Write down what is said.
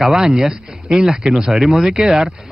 Cabañas en las que nos habremos de quedar.